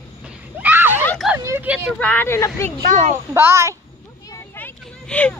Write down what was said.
No! How come you get to ride in a big truck? Bye. Here, take a listen.